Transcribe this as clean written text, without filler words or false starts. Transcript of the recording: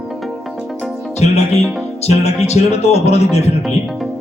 ছেলেটা তো অপরাধী ডেফিনেটলি।